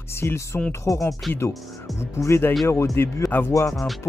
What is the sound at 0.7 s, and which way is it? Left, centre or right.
Speech, left.